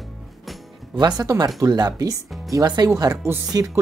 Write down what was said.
Vas a tomar tu lápiz y vas a dibujar un círculo.